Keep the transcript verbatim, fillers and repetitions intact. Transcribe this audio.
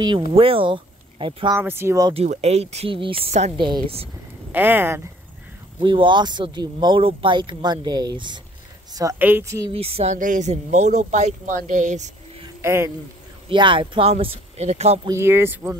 We will, I promise you, will do A T V Sundays, and we will also do Motobike Mondays. So A T V Sundays and Motobike Mondays, and yeah, I promise in a couple years we'll